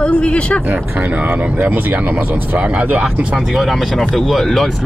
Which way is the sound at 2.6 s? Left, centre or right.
Right.